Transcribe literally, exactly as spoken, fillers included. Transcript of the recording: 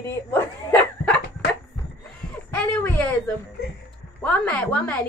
But anyways, what my what my.